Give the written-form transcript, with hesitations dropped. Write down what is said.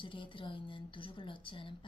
들어있는 누룩을 넣지 않은